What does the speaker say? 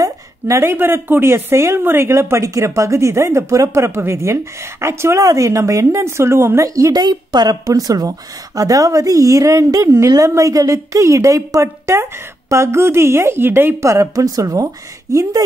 நடைபெறக்கூடிய செயல்முறைகளை படிக்கிற பகுதி தான் இந்த புறப்பரப்பு வேதியியல். ஆக்சுவலாக அதை நம்ம என்னன்னு சொல்லுவோம்னா இடைப்பரப்புன்னு சொல்லுவோம். அதாவது இரண்டு நிலைமைகளுக்கு இடைப்பட்ட பகுதியை இடைப்பரப்புன்னு சொல்லுவோம். இந்த